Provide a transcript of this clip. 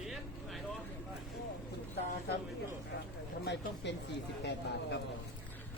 คุณตาครับ ทำไมต้องเป็น 48 บาทครับ